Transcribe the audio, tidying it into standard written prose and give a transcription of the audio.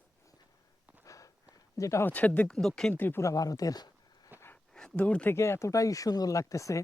যেটা হচ্ছে দক্ষিণ ত্রিপুরা ভারতের। দূর থেকে এতটাই সুন্দর লাগতেছে।